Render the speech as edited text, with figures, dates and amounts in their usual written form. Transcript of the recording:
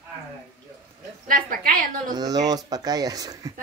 Las pacayas, no los pacayas. Los pacayas.